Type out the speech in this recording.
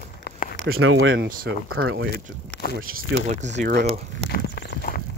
There's no wind, so currently it pretty much just feels like zero.